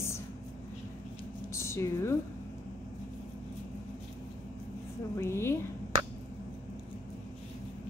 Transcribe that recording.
2, 3.